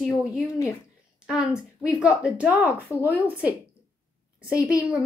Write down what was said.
Your union. And we've got the dog for loyalty. So you're being